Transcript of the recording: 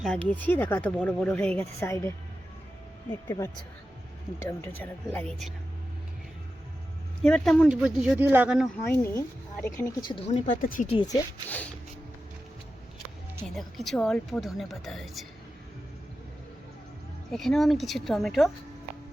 লাগিয়েছি। দেখো এত বড় বড় হয়ে গেছে সাইডে, দেখতে পাচ্ছ? টমেটো চারাগুলো লাগিয়েছিলাম। এবার তেমন যদিও লাগানো হয়নি। আর এখানে কিছু ধনে পাতা ছিটিয়েছে, এই দেখো কিছু অল্প ধনে পাতা হয়েছে। এখানেও আমি কিছু টমেটো।